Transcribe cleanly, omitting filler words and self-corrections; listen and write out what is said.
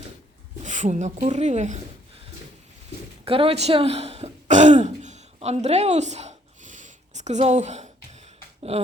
Фу, накурили. Короче, Андреус сказал.